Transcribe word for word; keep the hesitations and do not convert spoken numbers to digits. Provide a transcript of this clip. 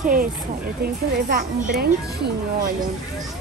Esqueça, eu tenho que levar um branquinho, olha.